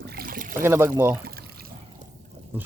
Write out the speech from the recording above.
Akin na bag mo.